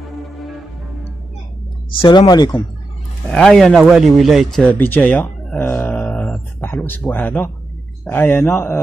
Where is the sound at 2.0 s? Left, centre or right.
Centre.